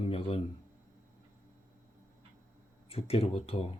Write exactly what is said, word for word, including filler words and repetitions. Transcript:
능력은 주께로부터.